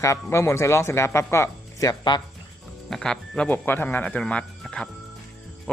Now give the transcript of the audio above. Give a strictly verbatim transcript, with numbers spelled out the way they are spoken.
ครับเมื่อหมุนใส่ร่องเสร็จแล้วปั๊บก็เสียบปลั๊ก นะครับ ระบบก็ทำงานอัตโนมัตินะครับ